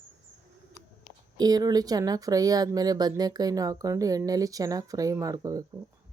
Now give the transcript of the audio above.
ಈರುಳ್ಳಿ ಚೆನ್ನಾಗಿ ಫ್ರೈ ಆದಮೇಲೆ ಬದನೆಕಾಯಿನೂ ಹಾಕ್ಕೊಂಡು ಎಣ್ಣೆಲಿ ಚೆನ್ನಾಗಿ ಫ್ರೈ ಮಾಡ್ಕೋಬೇಕು.